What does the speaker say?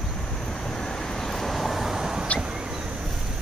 (no speech)